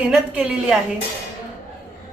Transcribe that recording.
मेहनत केलेली आहे.